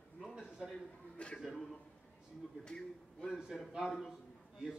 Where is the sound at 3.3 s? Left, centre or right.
Centre.